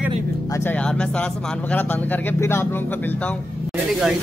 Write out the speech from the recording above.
अच्छा यार मैं सारा सामान वगैरह बंद करके फिर आप लोगों को मिलता हूँ।